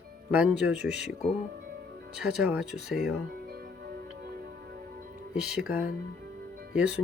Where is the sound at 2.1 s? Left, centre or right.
Centre.